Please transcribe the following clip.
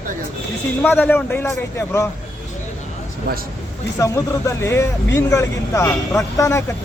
ಈ ಸಿನಿಮಾದಲ್ಲೇ ಒಂದು ಡೈಲಾಗ್ ಐತೆ ಬ್ರೋ, ಈ ಸಮುದ್ರದಲ್ಲಿ ಮೀನುಗಳಿಗಿಂತ ರಕ್ತನ.